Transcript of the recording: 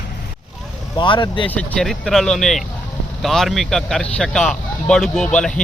భారతదేశ చరిత్రలోనే కార్మిక, కర్షక, బడుగు, బలహీన.